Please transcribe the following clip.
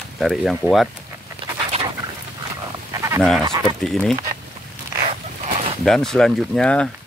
Tarik yang kuat. Nah, seperti ini. Dan selanjutnya